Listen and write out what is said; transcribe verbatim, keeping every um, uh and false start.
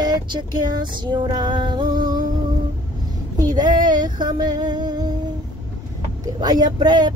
Leche que has llorado y déjame que vaya preparando.